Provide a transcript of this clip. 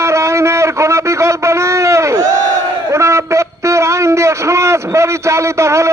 আইনের কোনো বিকল্প নেই। কোন ব্যক্তির আইন দিয়ে সমাজ পরিচালিত হলে।